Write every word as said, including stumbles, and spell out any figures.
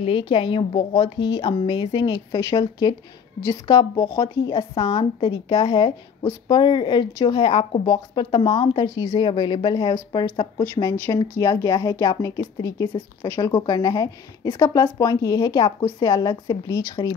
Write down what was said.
लेके आई हूँ बहुत ही अमेजिंग एक फेशियल किट, जिसका बहुत ही आसान तरीका है। उस पर जो है आपको बॉक्स पर तमाम तर चीज़ें अवेलेबल है, उस पर सब कुछ मेंशन किया गया है कि आपने किस तरीके से फेशियल को करना है। इसका प्लस पॉइंट ये है कि आपको इससे अलग से ब्लीच ख़रीद।